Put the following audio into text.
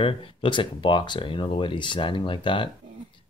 He looks like a boxer, you know the way he's standing like that? Yeah.